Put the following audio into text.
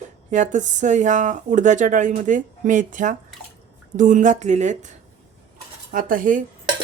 यातच ह्या उडदाच्या डाळीमध्ये मेथ्या धुवून घातलेल्या आहेत. आता हे.